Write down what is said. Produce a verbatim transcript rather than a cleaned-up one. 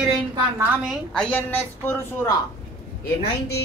का नाम है I N S Kursura. ये नाइनटीन।